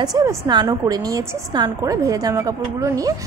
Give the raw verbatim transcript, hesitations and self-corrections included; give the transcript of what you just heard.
এবার স্নানও করে নিয়েছি। স্নান করে ভেজা জামা কাপড়গুলো নিয়ে।